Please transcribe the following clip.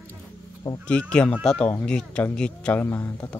Kib kiag mas tab tom ncig tsawv ncig tsawv mas tab tom.